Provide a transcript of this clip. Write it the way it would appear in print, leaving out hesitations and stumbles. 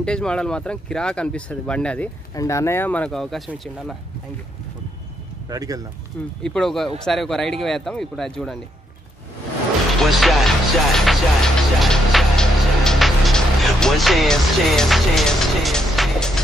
Vintage model మాత్రం కిరాక్ అనిపిస్తుంది బండి అది. అండ్ అన్నయ్య మనకు అవకాశం ఇచ్చిండు అన్న, thank you. రైడ్కి వెళ్దాం. ఇప్పుడు ఒకసారి ఒక రైడ్కి వేద్దాం, ఇప్పుడు అది చూడండి. One shot, shot, shot, shot, shot. One chance, chance, chance, chance.